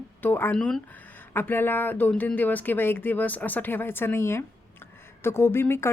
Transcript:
तो आणून आपल्याला 2-3 दिवस किंवा एक दिवस असं ठेवायचा नाही आहे. तर कोबी मी कट.